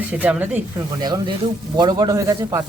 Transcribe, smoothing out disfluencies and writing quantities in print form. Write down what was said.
সেটা আমরা এক্সপ্লেন করি। এখন যেহেতু বড় বড় হয়ে গেছে পাতা।